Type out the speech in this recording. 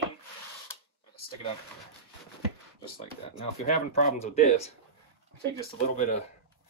Stick it up just like that. Now, if you're having problems with this, take just a little bit of